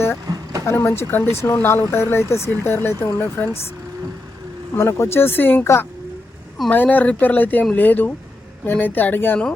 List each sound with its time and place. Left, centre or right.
0.3 s a sound: right
0.6 s speech: left
4.8 s speech: left
6.7 s speech: left